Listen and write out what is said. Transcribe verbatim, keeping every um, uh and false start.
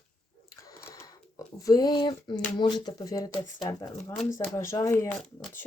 Ви не можете повірити в себе. Вам заважає, от.